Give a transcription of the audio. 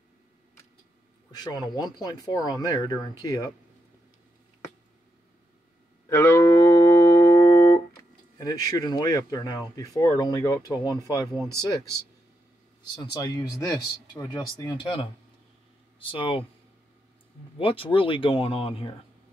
We're showing a 1.4 on there during keyup. Hello. And it's shooting way up there now. Before it only go up to a 1516 since I used this to adjust the antenna. So what's really going on here?